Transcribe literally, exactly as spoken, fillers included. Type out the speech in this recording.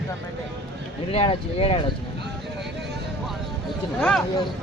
ఏడు వచ్చింది, ఏడాడు వచ్చింది వచ్చింది.